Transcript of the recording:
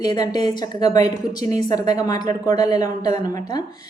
లేదంటే చక్కగా బయట కూర్చుని సరదాగా మాట్లాడుకోవడాలు ఇలా ఉంటుంది అనమాట.